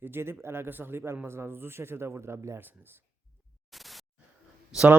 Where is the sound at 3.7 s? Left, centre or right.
Centre.